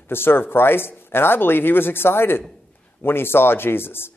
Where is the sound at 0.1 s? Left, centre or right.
Left.